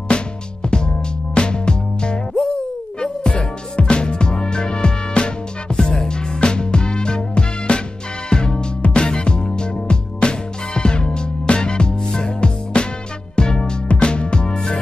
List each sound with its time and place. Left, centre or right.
0.1 s music: left